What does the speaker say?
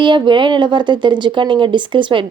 விலை நிலவரத்தை தெரிஞ்சுக்க நீங்கள் டிஸ்கிரிப்ஷன்.